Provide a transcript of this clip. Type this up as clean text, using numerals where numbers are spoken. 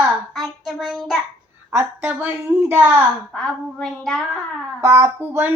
ಅತ್ತ ಬಂಡ. ಅತ್ತ ಬಂಡ. ಪಾಪು ಬಂಡ. ಪಾಪು.